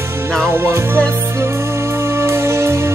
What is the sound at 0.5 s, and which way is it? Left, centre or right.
Music, right.